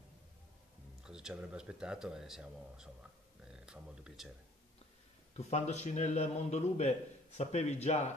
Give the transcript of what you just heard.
Cosa ci avrebbe aspettato e siamo, insomma, fa molto piacere. Tuffandoci nel mondo Lube, sapevi già